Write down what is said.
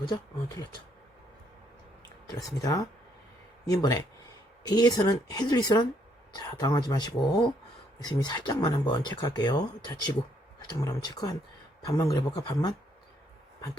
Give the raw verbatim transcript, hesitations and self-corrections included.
그죠? 어, 틀렸죠. 틀렸습니다. 이 번에 A에서는 headless란, 자, 당황하지 마시고 선생님이 살짝만 한번 체크할게요. 자, 지구 살짝만 한번 체크한 반만 그려볼까? 반만? 반.